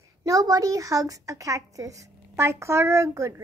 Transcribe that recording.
Nobody Hugs a Cactus by Carter Goodrich.